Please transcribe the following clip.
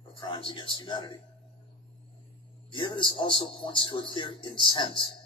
Of crimes against humanity. The evidence also points to a clear intent.